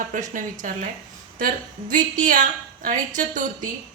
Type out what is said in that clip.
प्रश्न विचारलाय. तर द्वितीया आणि चतुर्थी.